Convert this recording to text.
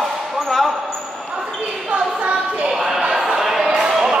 幫手。我是天報3次。